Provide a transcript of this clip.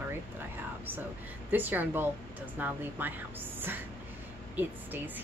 That I have. So this yarn ball does not leave my house. It stays.